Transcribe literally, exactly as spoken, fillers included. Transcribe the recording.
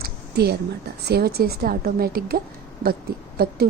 భక్తి అనమాట. సేవ చేస్తే ఆటోమేటిక్గా భక్తి, భక్తి.